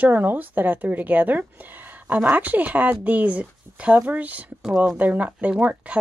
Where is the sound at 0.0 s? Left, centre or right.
Right.